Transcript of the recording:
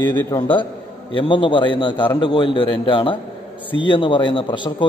ചെയ്തിട്ടുണ്ട്. എം എന്ന് പറയുന്നത് കറണ്ട് കോയിലിന്റെ ഒരു എൻഡാണ്. സി എന്ന് പറയുന്ന പ്രഷർ.